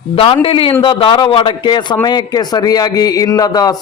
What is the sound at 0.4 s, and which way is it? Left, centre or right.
A man's voice, left.